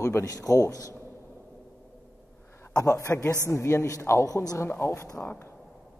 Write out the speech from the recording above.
Nicht groß. Aber vergessen wir nicht auch unseren Auftrag?